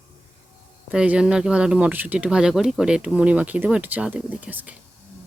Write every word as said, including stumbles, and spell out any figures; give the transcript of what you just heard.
তো এই জন্য আর কি ভালো একটু মটরশুঁটি একটু ভাজা করি, করে একটু মুড়ি মাখিয়ে দেবো, একটু চা দেবো দেখি আজকে।